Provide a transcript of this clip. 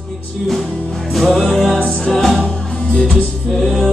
Me too, but I stopped. It just felt.